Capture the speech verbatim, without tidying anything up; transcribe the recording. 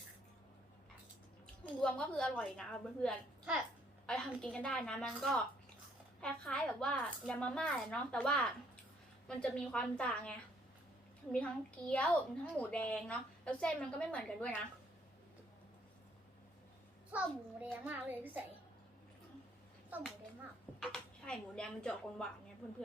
รวมก็คืออร่อยนะเพื่อน ใช่ ๆไปทำกินกันได้นะ มันก็คล้ายๆแบบว่ายำมาม่าแหละเนาะแต่ว่ามันจะมีความต่างไง มีทั้งเกี๊ยว มีทั้งหมูแดงเนาะแล้วเส้นมันก็ไม่เหมือนกันด้วยนะ ชอบหมูแดงมากเลยพี่ใส่ชอบหมูแดงมาก ใช่หมูแดงมันจะออกหวานๆไงเพื่อนๆ